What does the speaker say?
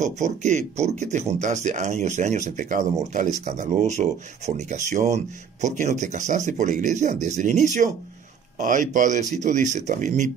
¿Por qué? ¿Por qué te juntaste años y años en pecado mortal, escandaloso, fornicación? ¿Por qué no te casaste por la iglesia desde el inicio? Ay, padrecito, dice también, mi